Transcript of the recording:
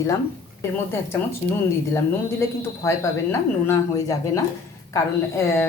দিলাম। এর মধ্যে এক চামচ নুন দিয়ে দিলাম। নুন দিলে কিন্তু ভয় পাবেন না, নোনা হয়ে যাবে না, কারণ